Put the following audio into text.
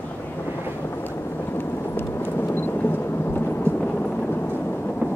(no speech)